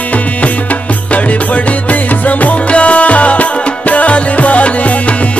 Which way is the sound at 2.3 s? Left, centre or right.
Left.